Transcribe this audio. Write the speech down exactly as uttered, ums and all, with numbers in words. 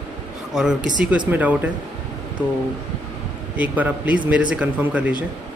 और अगर किसी को इसमें डाउट है तो एक बार आप प्लीज़ मेरे से कंफर्म कर लीजिए।